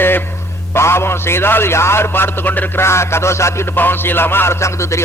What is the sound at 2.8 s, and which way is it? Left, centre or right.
Speech, left.